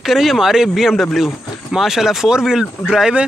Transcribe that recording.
करें जी हमारे BMW माशाल्लाह 4 व्हील ड्राइव है।